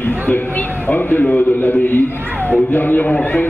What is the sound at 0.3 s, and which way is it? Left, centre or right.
A man's voice, left.